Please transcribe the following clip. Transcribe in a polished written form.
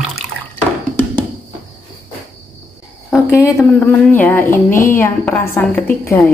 Oke teman-teman ya, ini yang perasan ketiga.